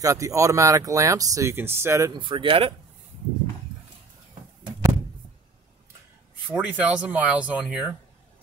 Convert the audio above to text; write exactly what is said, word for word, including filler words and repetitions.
Got the automatic lamps so you can set it and forget it. forty thousand miles on here.